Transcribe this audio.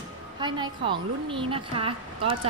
ภายในของรุ่นนี้นะคะ ก็จะ